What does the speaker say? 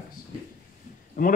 And what